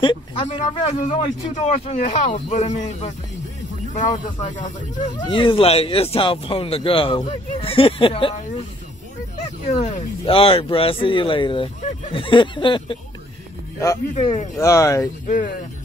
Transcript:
I mean, I realized it was only 2 doors from your house, but I mean, but I was just like, You was like, it's time for him to go. Like, yeah, it's ridiculous. All right, bro. I see you later. You there. All right. Yeah.